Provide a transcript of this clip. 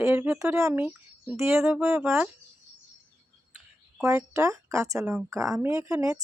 এর ভেতরে আমি দিয়ে দেবো এবার কয়েকটা কাঁচা লঙ্কা। আমি এখানে